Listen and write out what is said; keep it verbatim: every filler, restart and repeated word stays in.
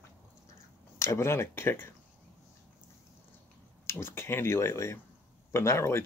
I've been on a kick with candy lately, but not really.